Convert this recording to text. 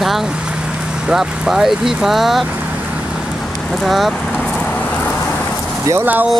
ทาง กลับไปที่พัก นะครับ เดี๋ยวเรา